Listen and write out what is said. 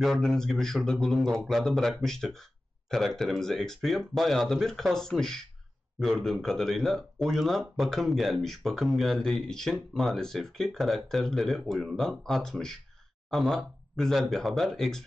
Gördüğünüz gibi şurada Gulungong'larda bırakmıştık karakterimizi XP'ye. Bayağı da bir kasmış gördüğüm kadarıyla. Oyuna bakım gelmiş. Bakım geldiği için maalesef ki karakterleri oyundan atmış. Ama güzel bir haber. XP.